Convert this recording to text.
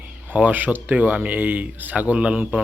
হওয়ার সত্ত্বেও আমি এই ছাগল লালন পালন।